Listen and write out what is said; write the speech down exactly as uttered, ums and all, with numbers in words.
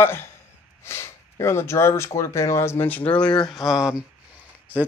Here on the driver's quarter panel, as mentioned earlier, um, so